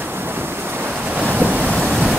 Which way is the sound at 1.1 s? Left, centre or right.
Right.